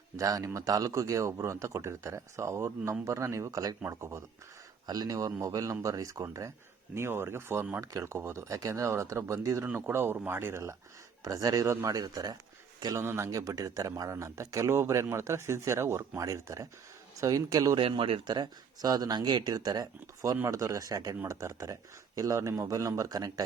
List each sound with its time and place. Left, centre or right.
0.2 s speech: right
3.8 s speech: right
4.9 s speech: right
6.9 s speech: right
8.4 s speech: right
11.2 s speech: right
11.9 s speech: right
13.0 s speech: right
13.2 s speech: right
18.3 s speech: right
20.5 s speech: right